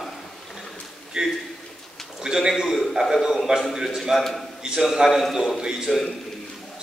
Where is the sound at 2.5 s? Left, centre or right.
Centre.